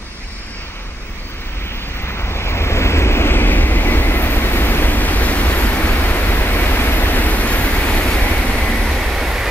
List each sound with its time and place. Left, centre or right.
2.1 s waves: left; by 8.5 s centre
8.5 s vehicle: centre